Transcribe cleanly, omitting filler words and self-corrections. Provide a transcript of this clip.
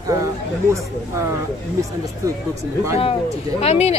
most misunderstood books in the Bible today? I mean,